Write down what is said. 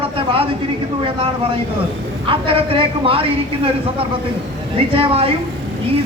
ബാധിച്ചിരിക്കുന്നു എന്നാണ് പറയുന്നത്. അത്തരത്തിലേക്ക് മാറിയിരിക്കുന്ന ഒരു സന്ദർഭത്തിൽ നിശ്ചയമായും ഈ